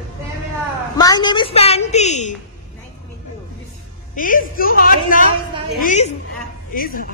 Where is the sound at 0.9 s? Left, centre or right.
Centre.